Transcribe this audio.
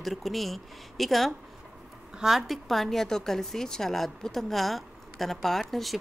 ఎదుర్కొని ఇక హార్దిక్ పాండ్యాతో కలిసి చాలా అద్భుతంగా తన పార్ట్నర్షిప్.